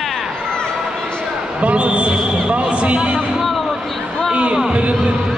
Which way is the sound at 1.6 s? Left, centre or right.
Right.